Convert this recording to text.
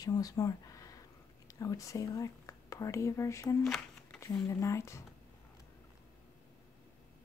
Was more, I would say, like party version during the night.